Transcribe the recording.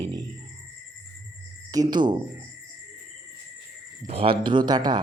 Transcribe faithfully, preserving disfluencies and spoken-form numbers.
কিন্তু ভদ্রতাটা।